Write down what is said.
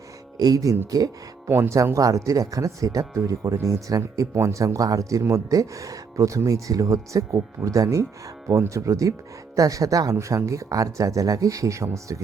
এই দিনকে পঞ্চাঙ্গ আরতির একখানা সেট তৈরি করে নিয়েছিলাম। এই পঞ্চাঙ্গ আরতির মধ্যে প্রথমেই ছিল হচ্ছে কর্পূরদানি, পঞ্চপ্রদীপ, তার সাথে আনুষাঙ্গিক আর যা যা লাগে সেই সমস্ত কিছু।